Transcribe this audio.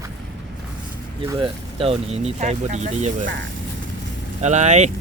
เยเวอร์เจ้านี่นิสัยบ่ดีเด้อเยเวอร์ อะไร